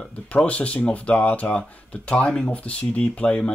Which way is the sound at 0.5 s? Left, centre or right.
Left.